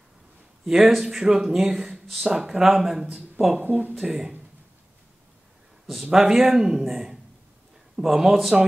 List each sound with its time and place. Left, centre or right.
0.7 s speech: centre
3.5 s speech: right
3.9 s speech: centre
6.1 s speech: centre